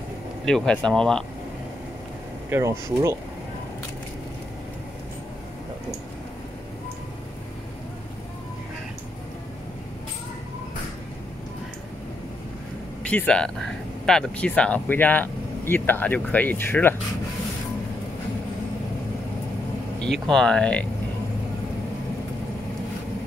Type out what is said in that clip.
6块3毛8，这种熟肉。披萨，大的披萨回家一打就可以吃了，1块。